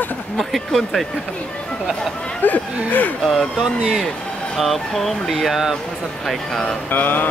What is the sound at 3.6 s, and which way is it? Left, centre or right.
Speech, centre.